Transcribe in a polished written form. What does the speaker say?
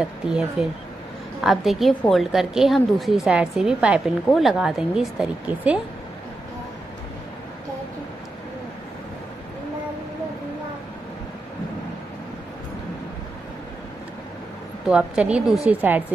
लगती है। फिर आप देखिए फोल्ड करके हम दूसरी साइड से भी पाइपिंग को लगा देंगे इस तरीके से। तो अब चलिए दूसरी साइड से।